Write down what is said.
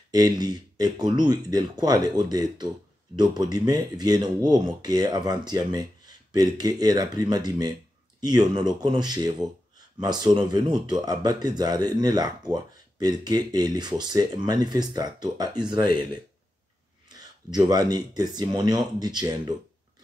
Egli è colui del quale ho detto: dopo di me viene un uomo che è avanti a me, perché era prima di me. Io non lo conoscevo, ma sono venuto a battezzare nell'acqua perché egli fosse manifestato a Israele. Giovanni testimoniò dicendo: